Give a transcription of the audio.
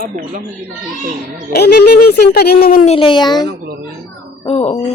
Labo lang, hindi makita yun. Eh, lilinisin pa din naman nila yan. Ng chlorine. Oo.